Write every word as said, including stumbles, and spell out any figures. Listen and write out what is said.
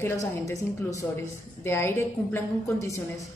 Que los agentes inclusores de aire cumplan con condiciones.